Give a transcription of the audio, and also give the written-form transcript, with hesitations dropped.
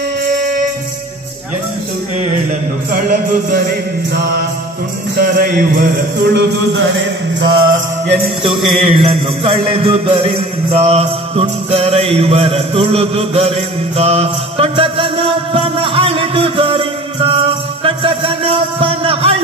8 ಏಳನ್ನು ಕಳೆದುದರಿಂದ ತುಂಟರೈವರ ತುಳುದುದರಿಂದ, 8 ಏಳನ್ನು ಕಳೆದುದರಿಂದ ತುಂಟರೈವರ ತುಳುದುದರಿಂದ, ಕಟಕನೊಬ್ಬನ ಅಳಿದುದರಿಂದ, ಕಟಕನೊಬ್ಬನ.